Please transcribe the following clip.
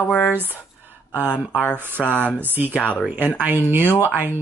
Flowers are from Z Gallerie. And I knew